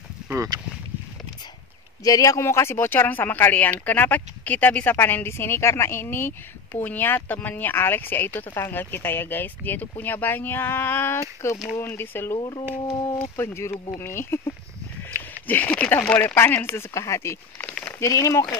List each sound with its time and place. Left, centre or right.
0.2 s a sound: centre
2.0 s speech: left
11.1 s speech: left
15.4 s speech: left
17.6 s a sound: centre
17.9 s speech: left